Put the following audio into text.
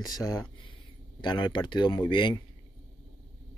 Ganó el partido muy bien.